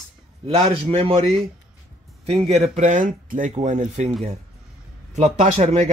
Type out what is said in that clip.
Large memory، fingerprint، ليك وين ال finger، 13 ميجا.